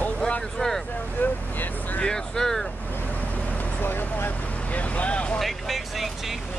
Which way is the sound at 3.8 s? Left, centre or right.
Left.